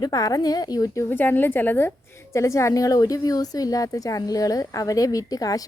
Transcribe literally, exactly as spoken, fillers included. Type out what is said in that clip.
പറഞ്ഞ് YouTube channel ചിലത് ചില ചാനലുകൾ ഒരു വ്യൂസും ഇല്ലാത്ത ചാനലുകൾ അവരെ വിറ്റ് കാശ്.